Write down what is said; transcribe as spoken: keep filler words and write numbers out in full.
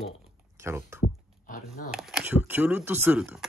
キャロット。あるな。キャ、キャロットサラダ。